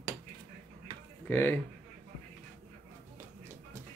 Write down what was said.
Ok.